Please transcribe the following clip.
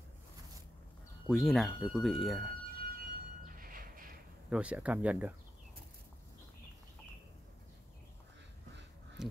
Quý như nào thì quý vị rồi sẽ cảm nhận được.